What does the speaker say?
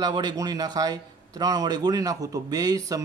વડે ગુણી નખાય? 3 વડે ગુણી નાખું તો બે.